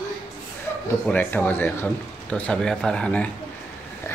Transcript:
দুপুর 1টা বাজে এখন। তো সাবিহা ফারহানে।